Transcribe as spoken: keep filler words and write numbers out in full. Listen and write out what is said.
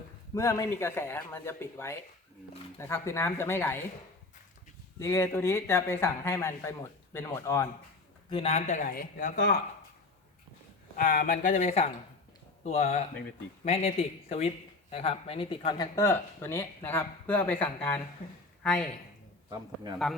เมื่อไม่มีกระแสมันจะปิดไว้ นะครับ คือน้ำจะไม่ไหล รีเลย์ตัวนี้จะไปสั่งให้มันไปโหมดเป็นโหมด on คือน้ำจะไหล แล้วก็ อ่ามันก็จะไปสั่งตัว Magnetic magnetic switch นะครับ magnetic contactor ตัวนี้นะครับ เพื่อไปสั่งการให้ ปั๊มทำงาน ปั๊ม.